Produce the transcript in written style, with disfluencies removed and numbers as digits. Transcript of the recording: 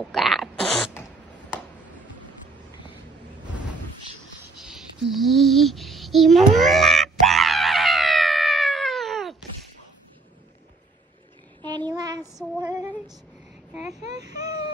Any last words?